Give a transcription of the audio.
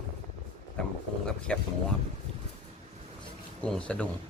ตำบักหุ่งกับแคบหมูครับ กุ้งสะดุ้ง